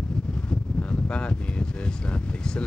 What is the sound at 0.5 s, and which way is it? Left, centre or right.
Speech, left.